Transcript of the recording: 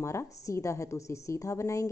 हमारा सीधा है तो उसे सीधा बनाएंगे।